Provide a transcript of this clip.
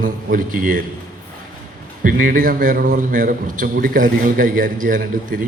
ഒലിക്കുകയായിരുന്നു. പിന്നീട് ഞാൻ മേയറിനോട് പറഞ്ഞു, മേയറെ കുറച്ചും കൂടി കാര്യങ്ങൾ കൈകാര്യം ചെയ്യാനുണ്ട്, ഇത്തിരി.